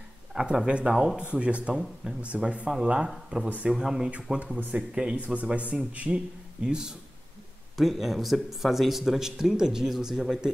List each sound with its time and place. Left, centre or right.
0.3 s a man's voice: centre
3.7 s a man's voice: centre
4.1 s a man's voice: right
7.7 s a man's voice: centre